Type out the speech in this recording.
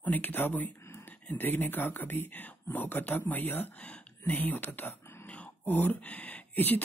उन्हें किताबें देखने का कभी मौका तक मुहैया नहीं होता था। और इसी।